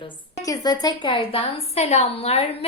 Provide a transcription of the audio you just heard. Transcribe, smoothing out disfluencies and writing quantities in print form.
Herkese tekrardan selamlar.